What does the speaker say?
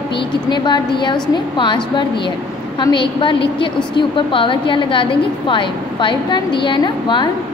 P कितने बार दिया है उसने? 5 बार दिया है। हम एक बार लिख के उसके ऊपर पावर क्या लगा देंगे? 5। 5 टाइम दिया है ना, 1।